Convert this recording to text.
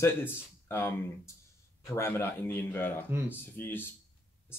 Set this parameter in the inverter. So if you use